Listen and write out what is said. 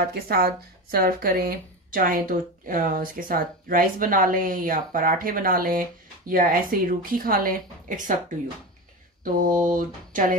के साथ सर्व करें, चाहें तो इसके साथ राइस बना लें या पराठे बना लें या ऐसे ही रूखी खा लें, it's up to you. तो चलें।